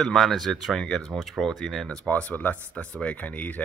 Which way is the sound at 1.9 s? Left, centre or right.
Left.